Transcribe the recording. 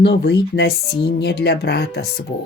Новить насіння для брата свого.